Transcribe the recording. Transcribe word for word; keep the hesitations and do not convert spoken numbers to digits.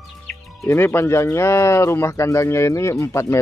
Ini panjangnya rumah kandangnya ini empat meter.